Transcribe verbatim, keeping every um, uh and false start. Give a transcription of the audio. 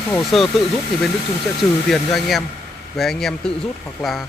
Hồ sơ tự rút thì bên Đức Trung sẽ trừ tiền cho anh em về anh em tự rút hoặc là.